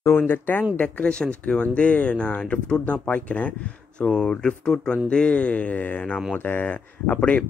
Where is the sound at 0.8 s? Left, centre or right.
Left.